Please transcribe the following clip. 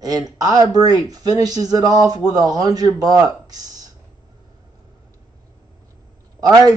And iBreak finishes it off with $100. All right,